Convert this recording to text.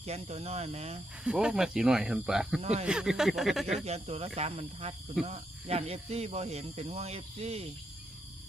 เขียนตัวน้อยไหม โอ้มาสีหน่อยเห็นปะ น้อยอยู่ปกติก็เขียนตัวละสามบรรทัดคุณเนาะย่าน FC บ่เห็นเป็นห่วง FC.